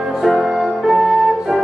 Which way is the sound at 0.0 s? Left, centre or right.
Centre.